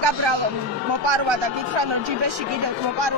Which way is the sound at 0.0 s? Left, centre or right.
Right.